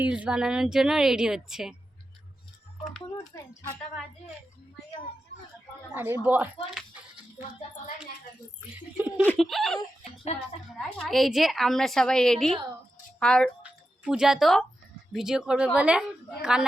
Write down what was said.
Reels বানানোর জন্য ready হচ্ছে। আরে এই যে আমরা সবাই রেডি, আর পূজা তো ভিডিও করবে বলে কান্না।